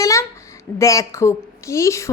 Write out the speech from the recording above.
এলাম। দেখো কি।